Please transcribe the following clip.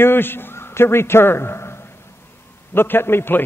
Refuse to return. Look at me, please.